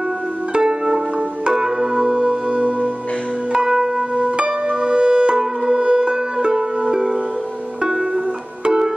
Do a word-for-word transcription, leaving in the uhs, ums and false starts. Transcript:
(no speech)